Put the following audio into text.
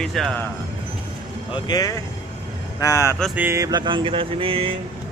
Indonesia. Oke. Nah, terus di belakang kita sini.